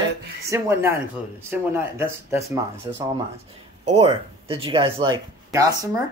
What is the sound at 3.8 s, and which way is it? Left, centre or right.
Speech, right.